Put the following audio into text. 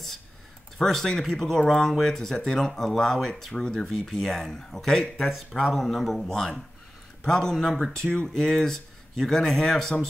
The first thing that people go wrong with is that they don't allow it through their VPN. Okay, that's problem number one. Problem number two is you're going to have some